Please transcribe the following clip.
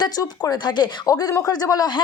চুপ করে থাকে। অগ্নিদ মুখার্জি বলে, হ্যাঁ।